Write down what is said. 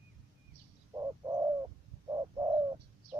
(no speech)